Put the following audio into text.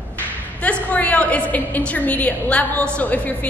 This choreo is an intermediate level, so if you're feeling